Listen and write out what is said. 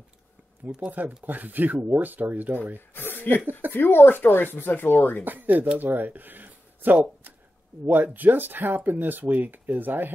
We both have quite a few war stories, don't we? Few war stories from Central Oregon. That's all right. So what just happened this week is I